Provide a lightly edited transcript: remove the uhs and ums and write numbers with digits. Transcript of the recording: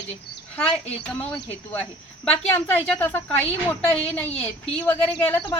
हा एकमेव हेतू आहे. बाकी आमचा ह्याच्यात असा काही मोठा हे नाही आहे. फी वगैरे घ्यायला तर.